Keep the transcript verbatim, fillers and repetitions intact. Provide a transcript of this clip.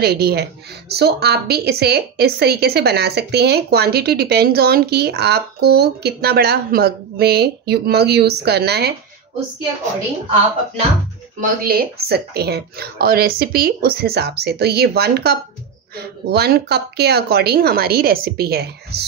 Ready है। सो, आप भी इसे इस तरीके से बना सकते हैं। Quantity depends on कि आपको कितना बड़ा मग में मग यूज़ करना है, उसके अकॉर्डिंग आप अपना मग ले सकते हैं और रेसिपी उस हिसाब से। तो ये one cup one cup के अकॉर्डिंग हमारी रेसिपी है।